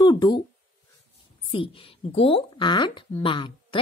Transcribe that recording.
To do, see, go and man, right?